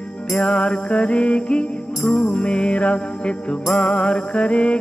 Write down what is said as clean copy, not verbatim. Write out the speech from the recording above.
प्यार करेगी तू मेरा एतबार करेगी।